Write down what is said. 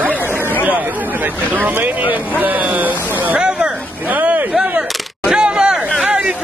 Yeah, the Romanian. Trevor! Hey! Trevor! Trevor! I already.